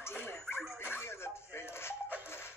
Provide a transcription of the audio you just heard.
Dear. To be an adventure.